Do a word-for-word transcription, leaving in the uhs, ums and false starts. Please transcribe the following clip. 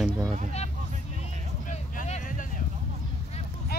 Embora.